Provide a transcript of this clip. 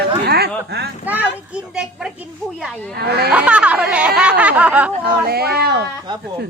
ฮะ ข้าวนี่กินเด็กไม่ได้กินผู้ใหญ่ เอาแล้ว เอาแล้ว ครับผม